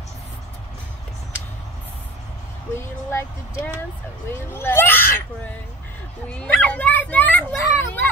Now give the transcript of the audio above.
We like to dance, we like to pray. We like to sing.